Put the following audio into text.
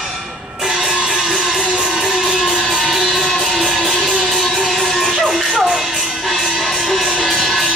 兄长。